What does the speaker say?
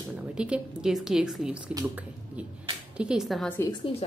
बना हुआ है, ठीक है। ये इसकी एक स्लीव्स की लुक है ये, ठीक है। इस तरह से एक स्लीव्स।